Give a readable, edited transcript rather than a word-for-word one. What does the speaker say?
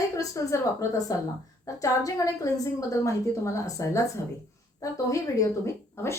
Crystal जर वापरत असाल ना, तर चार्जिंग आणि क्लिन्झिंगबद्दल माहिती तुम्हाला असायलाच हवी. तर तोही व्हिडिओ तुम्ही अवश्य.